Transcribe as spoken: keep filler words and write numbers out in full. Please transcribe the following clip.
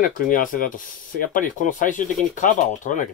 な組み合わせだと、やっぱりこの最終的にカバーを取らなきゃ。